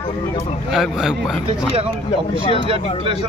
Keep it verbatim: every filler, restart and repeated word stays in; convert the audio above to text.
জিতেছি, এখন অফিসিয়াল যা ডিক্লারেশন।